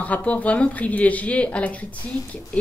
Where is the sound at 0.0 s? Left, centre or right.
Left.